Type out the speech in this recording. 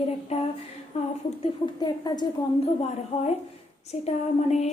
একটা ফুটতে ফুটতে একটা যে গন্ধ বার হয়, সেটা মানে।